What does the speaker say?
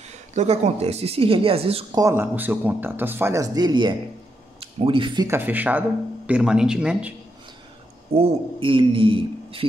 Então o que acontece? Esse relé às vezes cola o seu contato. As falhas dele é ou ele fica fechado permanentemente, ou ele fica